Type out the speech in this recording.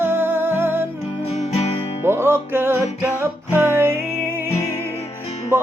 น บ่เกิดกับไผ บ